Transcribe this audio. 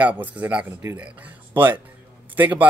Cowboys because they're not going to do that. But think about